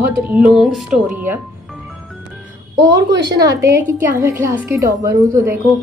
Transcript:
बहुत long story है। और क्वेश्चन आते हैं कि क्या मैं क्लास की टॉपर हूँ, तो देखो।